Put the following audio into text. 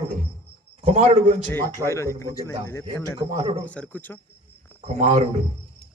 కుమారుడు గురించి మాట్లాడుకుని ముగిద్దాం. ఏంటి కుమారుడు? సరే కూర్చో. కుమారుడు.